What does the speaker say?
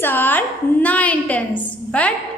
Are 9 tens, but